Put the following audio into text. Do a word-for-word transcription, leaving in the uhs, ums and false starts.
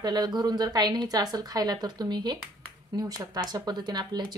आपल्याला घरून जर काही न्यायचं असेल खायला तर तुम्ही हे नेऊ शकता. अशा पद्धतीने आपल्याला ह्याची.